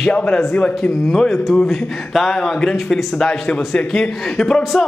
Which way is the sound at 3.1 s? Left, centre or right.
Centre.